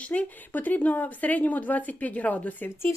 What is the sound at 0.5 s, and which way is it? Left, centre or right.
Speech, left.